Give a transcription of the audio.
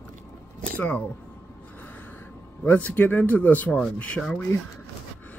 So, let's get into this one, shall we?